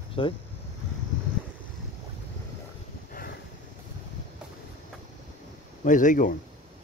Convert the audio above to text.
See? Where's he gone?